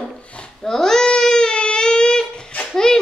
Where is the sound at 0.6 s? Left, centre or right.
Centre.